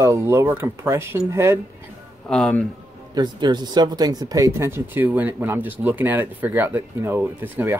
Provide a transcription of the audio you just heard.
A lower compression head. There's several things to pay attention to when I'm just looking at it to figure out that, you know, if it's going to be a